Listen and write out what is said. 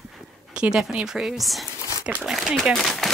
Kia definitely approves. Good boy. There you go.